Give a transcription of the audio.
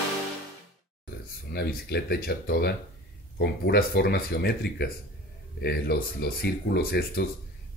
Es una bicicleta hecha toda con puras formas geométricas. Los círculos estos.